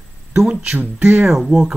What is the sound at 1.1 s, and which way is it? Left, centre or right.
Speech, centre.